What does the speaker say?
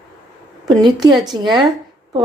இப்போ நிறுத்தியாச்சுங்க. இப்போ.